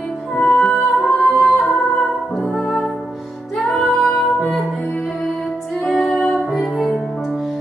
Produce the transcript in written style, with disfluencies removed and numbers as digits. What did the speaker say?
Damit der Wind.